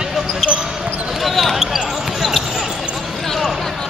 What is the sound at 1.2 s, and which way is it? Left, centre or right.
Basketball bounce, centre.